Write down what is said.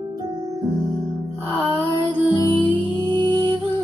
I'd leave.